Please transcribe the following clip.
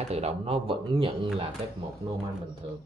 Tự động nó vẫn nhận là test 1 normal bình thường.